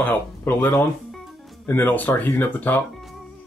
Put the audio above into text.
Help. Put a lid on, and then it'll start heating up the top.